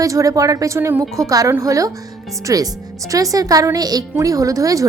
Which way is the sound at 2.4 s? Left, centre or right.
Right.